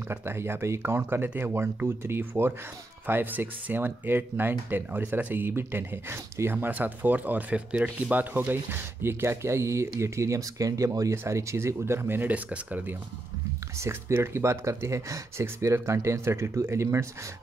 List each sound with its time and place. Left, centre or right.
0.1 s speech: right
13.7 s speech: right